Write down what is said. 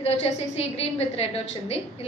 ఇది వచ్చేసి sea green with red వచ్చింది.